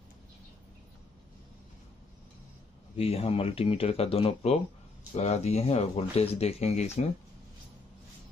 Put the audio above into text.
अभी यहाँ मल्टीमीटर का दोनों प्रोब लगा दिए हैं और वोल्टेज देखेंगे इसमें।